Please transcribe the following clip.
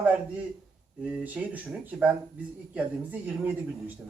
Verdiği şeyi düşünün ki biz ilk geldiğimizde 27 gündü işte.